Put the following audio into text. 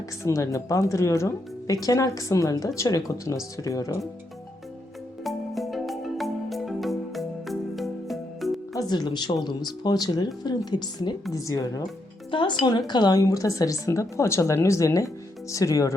Kısımlarını bandırıyorum ve kenar kısımlarını da çörek otuna sürüyorum. Hazırlamış olduğumuz poğaçaları fırın tepsisine diziyorum. Daha sonra kalan yumurta sarısını da poğaçaların üzerine sürüyorum.